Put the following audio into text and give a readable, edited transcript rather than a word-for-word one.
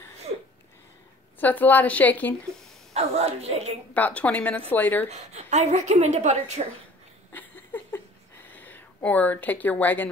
So it's a lot of shaking. A lot of shaking. About 20 minutes later. I recommend a butter churn. Or take your wagon.